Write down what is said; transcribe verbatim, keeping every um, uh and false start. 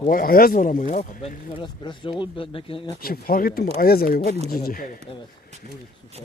Vay, ayaz var ama ya. Ben dedim biraz biraz sıcak oldu. Ben belki Şimdi fark ettim bak, ayaz yağıyor bak ince ince. Evet evet evet. Burada.